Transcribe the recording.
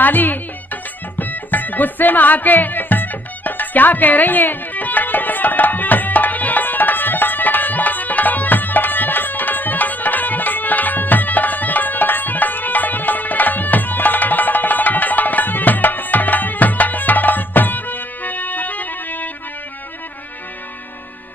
साली गुस्से में आके क्या कह रही हैं?